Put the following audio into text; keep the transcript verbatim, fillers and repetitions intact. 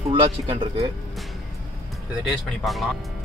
ஃபுல்லாக சிக்கன் இருக்குது. இதை டேஸ்ட் பண்ணி பார்க்கலாம்.